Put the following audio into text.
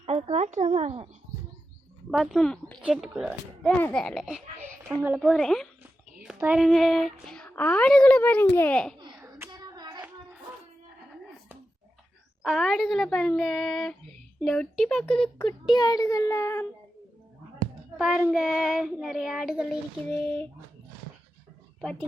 அதை காட்டுறேன். பாத்ரூம் செட்டுக்குள்ளே வந்துட்டு அதில் அங்கே போகிறேன். பாருங்க, ஆடுகளை பாருங்க, ஆடுகளை பாருங்க. இந்த ஒட்டி பக்கத்து குட்டி ஆடுகள்லாம் பாருங்க. நிறைய ஆடுகள் இருக்குது.